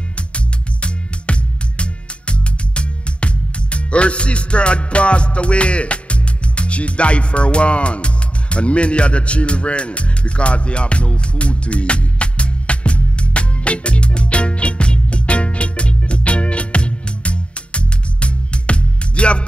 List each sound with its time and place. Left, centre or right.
0.8 s music: left